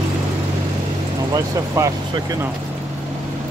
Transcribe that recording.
Não vai ser fácil isso aqui não.